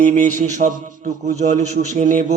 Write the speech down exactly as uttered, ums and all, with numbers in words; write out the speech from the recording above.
নিমেষে সবটুকু জল শুষে নেব।